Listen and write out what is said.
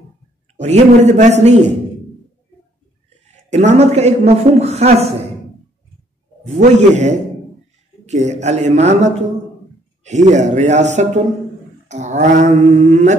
और ये मुर्द बहस नहीं है। इमामत का एक मफहूम ख़ास है, वो ये है कि अल इमामत हिया रियासतुन आम्मतुन।